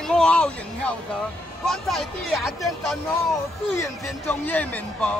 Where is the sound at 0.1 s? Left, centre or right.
Centre.